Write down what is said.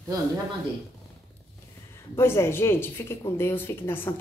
Pronto, já mandei. Pois é, gente, fique com Deus, fique na santa.